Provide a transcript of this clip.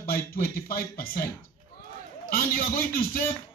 By 25%. And you are going to save.